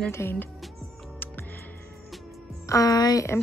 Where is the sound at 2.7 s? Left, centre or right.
Left.